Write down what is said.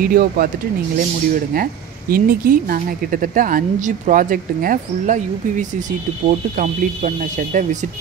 வீடியோவை பார்த்துட்டு நீங்களே முடிவெடுங்க. இன்றைக்கி நாங்கள் கிட்டத்தட்ட 5 ப்ராஜெக்ட்டுங்க ஃபுல்லாக யூபிவிசி சீட்டு போட்டு கம்ப்ளீட் பண்ண ஷெட்டை விசிட்.